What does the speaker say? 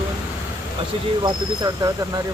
अशी जी वाहतुकीस अडथळा करणारे.